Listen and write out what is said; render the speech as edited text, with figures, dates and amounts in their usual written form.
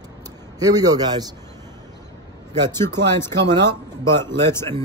Here we go, guys. Got two clients coming up, but let's